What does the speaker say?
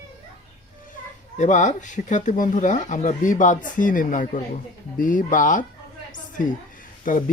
এবার শিক্ষার্থী বন্ধুরা, আমরা বি বাদ সি নির্ণয় করব। বি বাদ সি, তাহলে।